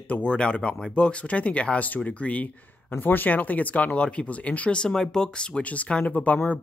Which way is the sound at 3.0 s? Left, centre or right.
Left.